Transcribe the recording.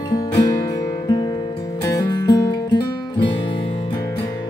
(no speech)